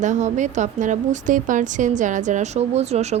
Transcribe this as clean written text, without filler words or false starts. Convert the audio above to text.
হবে। তো আপনারা বুঝতেই পারছেন যারা যারা সবুজ।